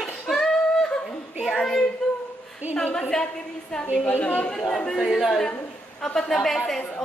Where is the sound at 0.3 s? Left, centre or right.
Centre.